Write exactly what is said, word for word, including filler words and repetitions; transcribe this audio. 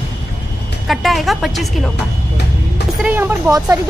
कट्टा आएगा पच्चीस किलो का। इस तरह यहाँ पर बहुत सारी।